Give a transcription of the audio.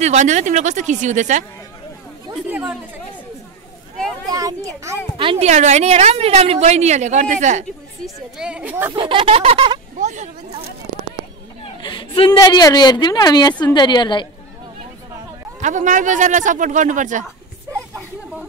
भन्नु त तिम्रो कस्तो खुसी हुँदैछ? आन्टीहरू होइन, यहाँ राम्री राम्री बहिनीहरूले गर्दैछ। सुन्दरीहरू हेरिदिउँ न हामी यहाँ सुन्दरीहरूलाई। अब मालबजारलाई सपोर्ट गर्नुपर्छ।